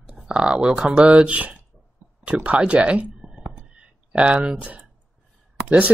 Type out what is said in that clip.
will converge to pi j, and this